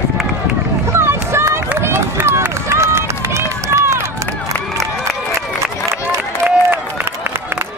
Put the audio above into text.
Come on, Sean, stay strong! Sean, stay strong!